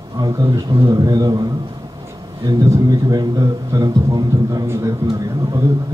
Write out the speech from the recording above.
ആൾക്കാർക്ക് ഇഷ്ടമുള്ള അഭിനേതാവാണ്. എന്റെ സിനിമയ്ക്ക് വേണ്ട തരം പെർഫോമൻസ് എന്താണെന്ന് അദ്ദേഹത്തിന് അറിയാം. അപ്പോൾ അത്.